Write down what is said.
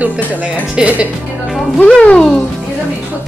উঠতে চলে গেছে। বুলু।